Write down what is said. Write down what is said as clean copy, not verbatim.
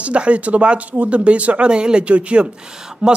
3dii toddobaad ugu dambeeyay soconaya in la joojiyo.